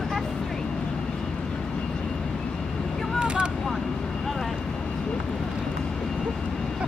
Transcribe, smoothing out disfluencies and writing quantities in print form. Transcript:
S3. You move up one. All right.